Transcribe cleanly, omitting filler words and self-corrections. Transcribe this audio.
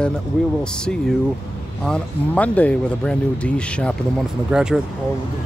And we will see you on Monday with a brand new DShop in the morning from the Graduate. All